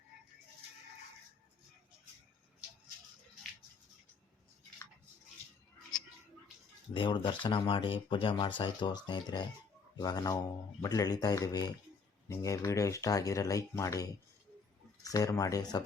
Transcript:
ದೇವ್ರ ದರ್ಶನ ಮಾಡಿ ಪೂಜೆ ಮಾಡಿಸಾಯ್ತು ಸ್ನೇಹಿತರೆ. ಇವಾಗ ನಾವು ಮೆಟ್ಲು ಇಳಿತಾ ಇದ್ದೀವಿ. ನಿಮಗೆ ವಿಡಿಯೋ ಇಷ್ಟ ಆಗಿದರೆ ಲೈಕ್ ಮಾಡಿ, ಶೇರ್ ಮಾಡಿ,.